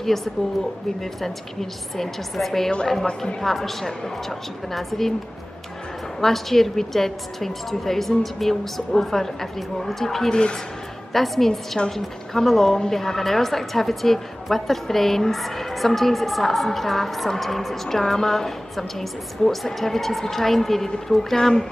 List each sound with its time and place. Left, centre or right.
0.0 s a woman's voice: centre
6.2 s a woman's voice: centre
10.3 s speech: centre
11.1 s a woman's voice: centre